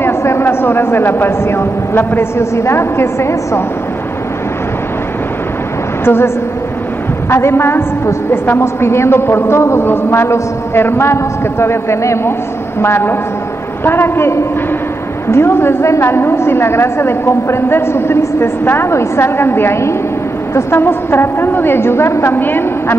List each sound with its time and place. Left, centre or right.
0.0 s a woman's voice: left
6.0 s a woman's voice: left